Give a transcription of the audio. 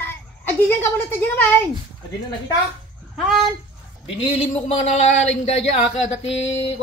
Adi diyan ka ulit, adi naman. Adi na nakita? Han? Binilin mo ko mga nalaling daya, aka dati.